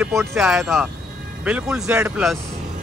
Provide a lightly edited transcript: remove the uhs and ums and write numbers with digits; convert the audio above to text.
Airport से आया था, बिल्कुल Z+।